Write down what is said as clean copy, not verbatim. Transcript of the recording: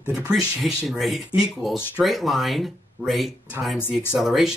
The depreciation rate equals straight line rate times the acceleration.